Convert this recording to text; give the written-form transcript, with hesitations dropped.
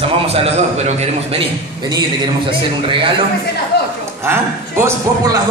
Amamos a los dos, pero queremos venir, le queremos hacer un regalo. ¿Ah? Vos por las dos.